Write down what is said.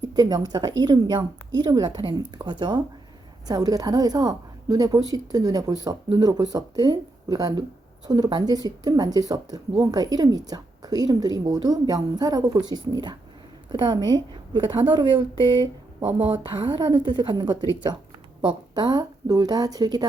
이때 명자가 이름명, 이름을 나타내는 거죠. 자, 우리가 단어에서 눈에 볼 수 있든 눈으로 볼 수 없든 우리가 손으로 만질 수 있든 만질 수 없든 무언가의 이름이 있죠. 그 이름들이 모두 명사라고 볼 수 있습니다. 그 다음에 우리가 단어를 외울 때 뭐뭐 다라는 뜻을 갖는 것들 있죠. 먹다, 놀다, 즐기다.